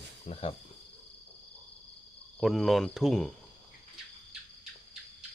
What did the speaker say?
นะครับ คนนอนทุ่ง